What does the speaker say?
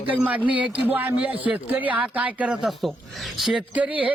एकच मागणी आहे की बुवा, आम्ही शेतकरी हा काय करत असतो, शेतकरी हे.